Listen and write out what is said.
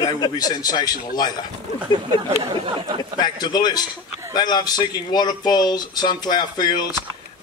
They will be sensational later. Back to the list. They love seeking waterfalls, sunflower fields,